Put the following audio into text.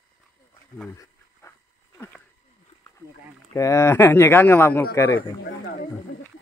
Ke nyegang mam ngul kare.